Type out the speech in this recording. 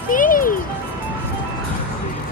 See.